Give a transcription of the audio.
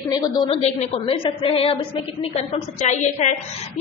दोनों देखने को मिल सकते हैं। अब इसमें कितनी कंफर्म सच्चाई है, खैर।